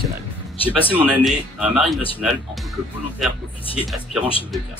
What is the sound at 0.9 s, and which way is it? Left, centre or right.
Speech, centre.